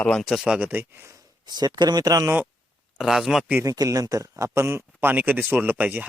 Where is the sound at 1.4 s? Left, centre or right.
Right.